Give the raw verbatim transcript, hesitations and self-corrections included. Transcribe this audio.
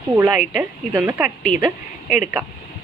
കൂളായിട്ട് ഇതൊന്ന് കട്ട് ചെയ്ത് എടുക്കാം.